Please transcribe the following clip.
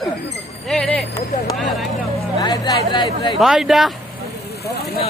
பாய்டா.